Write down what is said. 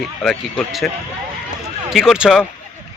ওরা কি করছে, কি করছো?